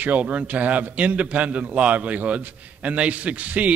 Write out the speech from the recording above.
Children to have independent livelihoods, and they succeed.